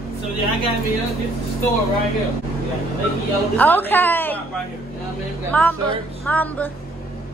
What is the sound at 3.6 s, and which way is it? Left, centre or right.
Speech, centre.